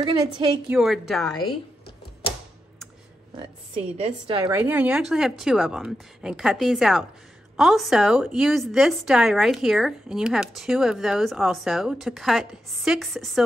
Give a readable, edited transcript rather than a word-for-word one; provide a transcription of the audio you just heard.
You're gonna take your die, let's see, this die right here, and you actually have two of them, and cut these out. Also, use this die right here, and you have two of those also, to cut 6